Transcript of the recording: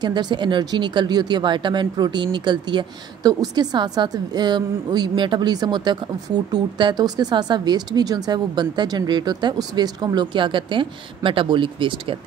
के अंदर से एनर्जी निकल रही होती है, विटामिन प्रोटीन निकलती है, तो उसके साथ साथ मेटाबॉलिज्म होता है, फूड टूटता है, तो उसके साथ साथ वेस्ट भी जो है वो बनता है, जनरेट होता है। उस वेस्ट को हम लोग क्या कहते हैं? मेटाबॉलिक वेस्ट कहते हैं।